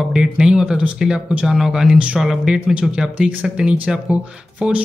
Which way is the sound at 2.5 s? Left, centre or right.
Centre.